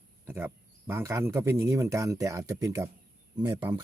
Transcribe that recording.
นะครับ บางคันก็เป็นอย่างนี้เหมือนกัน แต่อาจจะเป็นกับแม่ปั๊ม